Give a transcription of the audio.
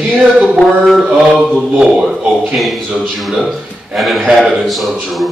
Hear the word of the Lord, O kings of Judah and inhabitants of Jerusalem.